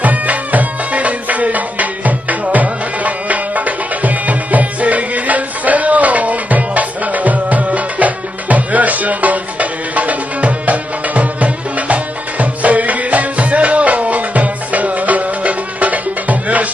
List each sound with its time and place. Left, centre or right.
0.0 s music: right